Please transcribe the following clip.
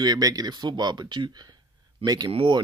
You ain't making it football, but you making more.